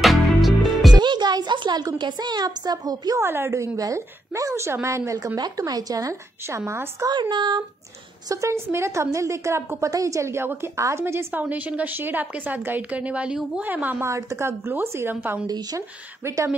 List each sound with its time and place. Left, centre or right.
0.0 s music: centre
0.9 s a woman's voice: right
3.2 s a woman's voice: right
5.6 s speech: right
6.4 s a woman's voice: right
7.1 s speech: right
8.3 s a woman's voice: right
11.4 s speech: right
14.0 s a woman's voice: right
15.4 s speech: right
16.2 s speech: right